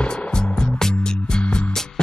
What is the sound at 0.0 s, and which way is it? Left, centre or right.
Music, centre.